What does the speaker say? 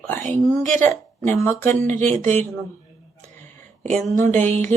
ഭയങ്കര നമുക്ക് തന്നെ ഒരു ഇതായിരുന്നു. എന്നും ഡെയിലി.